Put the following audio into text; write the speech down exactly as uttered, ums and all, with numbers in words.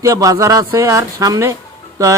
বাজার আছে আর সামনে। তো।